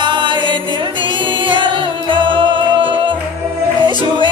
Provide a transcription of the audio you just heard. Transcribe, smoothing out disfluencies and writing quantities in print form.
എന്നിൽ നീയല്ലോ. യേശുവേ.